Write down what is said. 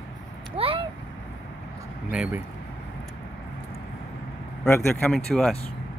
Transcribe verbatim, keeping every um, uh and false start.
What? Maybe. Look, they're coming to us.